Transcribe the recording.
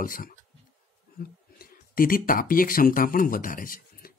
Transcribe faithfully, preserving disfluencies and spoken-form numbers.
કોલસામાં. તેથી તાપીય ક્ષમતા પણ વધારે છે.